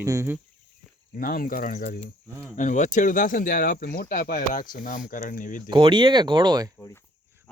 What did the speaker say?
નામકરણ કર્યું અને વછેડું થશે ને ત્યારે આપણે મોટા પાયે રાખશું નામકરણની વિધિ. ઘોડી હે કે ઘોડો હે? ઘોડી.